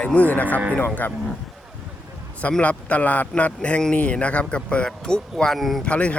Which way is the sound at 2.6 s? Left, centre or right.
Left.